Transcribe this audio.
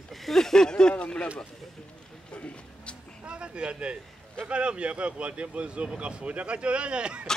Ate baba bamulaba. Kakati Kakalamu yakola ku emboozi z'omukafunda kati.